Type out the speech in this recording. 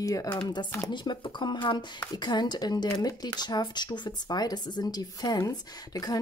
Das noch nicht mitbekommen haben, ihr könnt in der Mitgliedschaft Stufe 2, das sind die Fans, da könnt